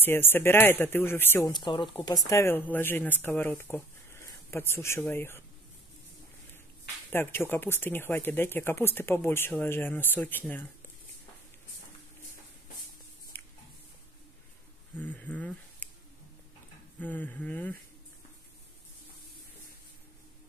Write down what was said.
Собирает, а ты уже все, он сковородку поставил, ложи на сковородку, подсушивай их. Так, что, капусты не хватит, да? Тебе капусты побольше ложи, она сочная. Угу. Угу.